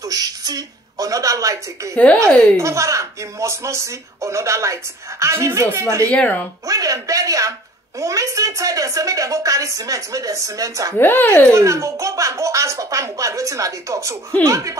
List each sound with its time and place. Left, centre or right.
0.1 s a woman's voice: right
6.0 s speech: left
6.7 s a woman's voice: right
11.0 s speech: left
11.2 s speech: centre
11.5 s a woman's voice: right